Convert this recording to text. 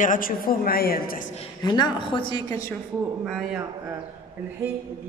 غتشوفوه معايا لتحت. هنا خوتي كتشوفوا معايا الحي.